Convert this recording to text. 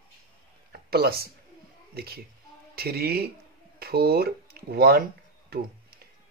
Plus देखिए 3 4 1 2।